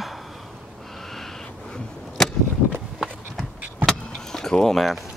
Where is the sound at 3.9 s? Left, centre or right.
Centre.